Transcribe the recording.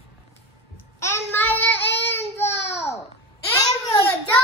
And Maya Angelou. And.